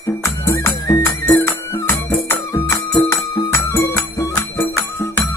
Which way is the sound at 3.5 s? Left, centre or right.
Left.